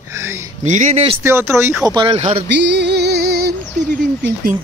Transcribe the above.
Miren este otro hijo para el jardín.